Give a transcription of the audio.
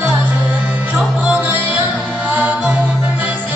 J'en prendrai un à mon plaisir.